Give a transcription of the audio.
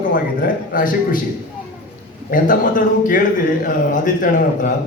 ಆಗಿದ್ರೆ ರಾಶಿ ಖುಷಿ. ಎಂತ ಮಾತಾಡುದು ಕೇಳಿದೆ ಆದಿತ್ಯಣ್ಣನ ಹತ್ರ.